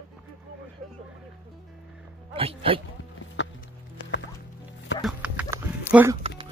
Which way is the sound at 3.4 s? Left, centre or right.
Left.